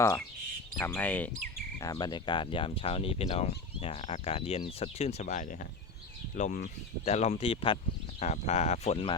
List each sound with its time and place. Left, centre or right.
0.0 s speech: centre